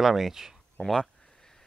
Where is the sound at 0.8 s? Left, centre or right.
Left.